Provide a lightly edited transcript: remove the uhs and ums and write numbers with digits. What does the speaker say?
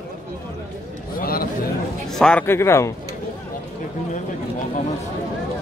Sariqqa kiradimi?